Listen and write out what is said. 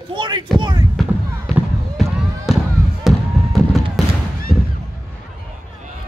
2020.